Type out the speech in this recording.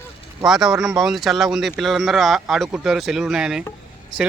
వాతావరణం బాగుంది, చల్లగా ఉంది. పిల్లలందరూ ఆడుకుంటారు, సెలవులు ఉన్నాయని.